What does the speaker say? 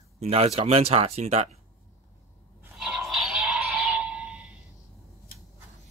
然後咁樣拆先得。